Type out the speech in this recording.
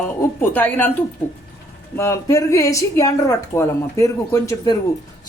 ఉప్పు తగినంత ఉప్పు, పెరుగు వేసి గ్యాండర్ పట్టుకోవాలమ్మా. పెరుగు కొంచెం పెరుగు.